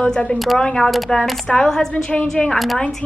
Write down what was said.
I've been growing out of them. My style has been changing. I'm 19.